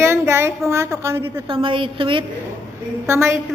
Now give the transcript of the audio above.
Ayan guys, pumasok kami dito sa may sweets. Sa may